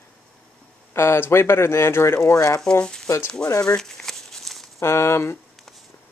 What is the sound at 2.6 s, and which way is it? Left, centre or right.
Speech, centre.